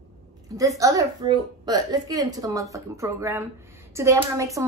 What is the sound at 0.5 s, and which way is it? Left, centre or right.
A woman's voice, centre.